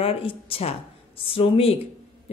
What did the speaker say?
ইচ্ছা, শ্রমিক।